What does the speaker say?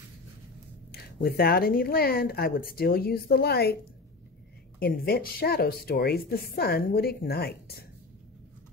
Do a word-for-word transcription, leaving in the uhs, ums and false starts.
Without any land, I would still use the light. Invent shadow stories the sun would ignite.